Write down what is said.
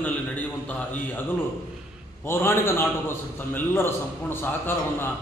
ನಡೆಯುವಂತಹ ಈ ಹಗಲು ಪೌರಾಣಿಕ ನಾಟಕೋತ್ಸವ ತಮ್ಮೆಲ್ಲರ ಸಂಪೂರ್ಣ ಸಹಕಾರವನ್ನು.